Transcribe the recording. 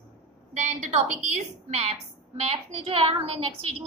Then the topic is maps. Maps में जो है हमने नेक्स्ट रीडिंग।